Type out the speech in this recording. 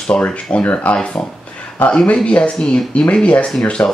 Storage on your iPhone. You may be asking yourself,